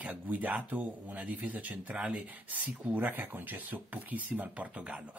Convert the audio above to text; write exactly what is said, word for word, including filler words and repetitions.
Che ha guidato una difesa centrale sicura che ha concesso pochissimo al Portogallo.